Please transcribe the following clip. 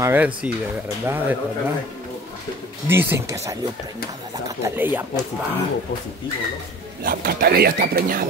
A ver si de verdad, de verdad. Dicen que salió preñada la Cataleya. Positivo, positivo, ¿no? La Cataleya está preñada.